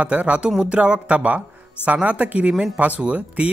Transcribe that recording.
මත රතු මුද්‍රාවක් තබා සනාථ කිරීමෙන් පසුව.